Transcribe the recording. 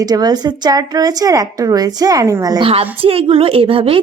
Vegetables এর chart রয়েছে আর একটা রয়েছে অ্যানিমালের। ভাবছি এগুলো এভাবেই।